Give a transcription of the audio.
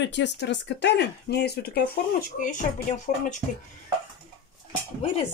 Тесто раскатали. У меня есть вот такая формочка. И сейчас будем формочкой вырезать.